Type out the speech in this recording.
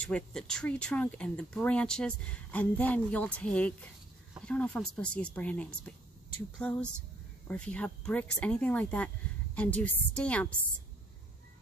With the tree trunk and the branches, and then you'll take, I don't know if I'm supposed to use brand names, but Duplos, or if you have bricks, anything like that, and do stamps.